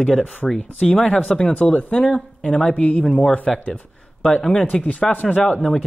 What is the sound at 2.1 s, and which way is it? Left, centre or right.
Speech, centre.